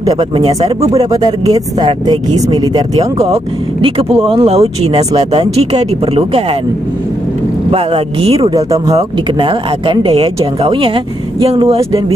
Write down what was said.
Dapat menyasar beberapa target strategis militer Tiongkok di Kepulauan Laut Cina Selatan jika diperlukan. Apalagi rudal Tomahawk dikenal akan daya jangkaunya yang luas dan